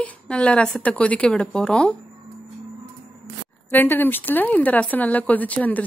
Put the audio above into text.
நல்லா ரசத்தை கொதிக்க விட போகிறோம். 2 நிமிஷத்தில் இந்த ரசம் நல்லா கொதிச்சு வந்துருச்சு.